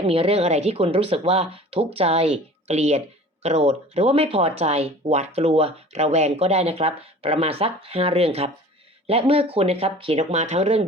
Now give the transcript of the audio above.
มีเรื่องอะไรที่คุณรู้สึกว่าทุกข์ใจ เกลียด โกรธ หรือว่าไม่พอใจ หวาดกลัว ระแวงก็ได้นะครับ ประมาณสัก 5 เรื่องครับ และเมื่อคุณนะครับเขียนออกมาทั้งเรื่อง